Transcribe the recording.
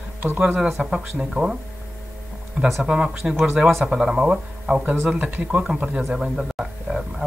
اوس ګوره، زه دا صفحه کوچنۍ کوم، دا صفحه ما کوچنۍ، ګوره، زه یوه صفحه لرم او که زه دلته کلیک وکړم پر دې ځای باندې.